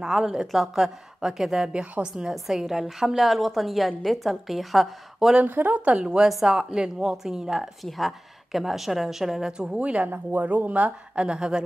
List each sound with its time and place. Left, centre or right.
0.0 s a woman's voice: centre
1.7 s a woman's voice: right
2.2 s a woman's voice: centre
5.4 s speech: right
5.8 s a woman's voice: right
6.2 s a woman's voice: centre
7.8 s a woman's voice: centre
9.8 s a woman's voice: right
11.1 s a woman's voice: centre